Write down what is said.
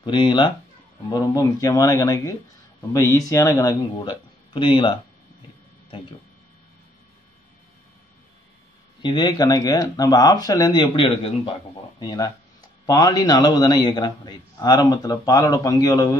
புரியுதுங்களா? ரொம்ப ரொம்ப முக்கியமான கணக்கு, ரொம்ப ஈஸியான கணக்கும் கூட. புரியுதுங்களா? Thank you. இதே கணக்கை நம்ம ஆப்ஷன்லேருந்து எப்படி எடுக்கிறதுன்னு பார்க்க போகிறோம். சரிங்களா? பாலின் அளவு தானே கேட்குறேன். ரைட். ஆரம்பத்தில் பாலோட பங்கு எவ்வளவு?